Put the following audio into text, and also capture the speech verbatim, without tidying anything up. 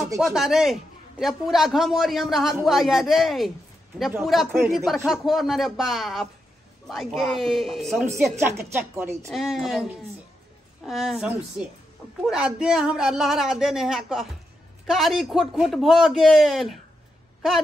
पोता रे रे पूरा घमोरी हमरा हगुआ है रे रे पूरा पीठी पर खखोर न रे बाप माय गे। सौंसे चक चक करै छै घमौरी से सौंसे पूरा देह हमरा लहरा देने है क कारी खोट खोट भ गेल।